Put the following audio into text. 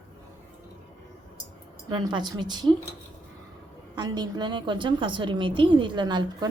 2 పచ్చిమిర్చి అండ్ దీంట్లోనే కొంచెం కసూరి మేతి దీంట్లో నలుపుకొని.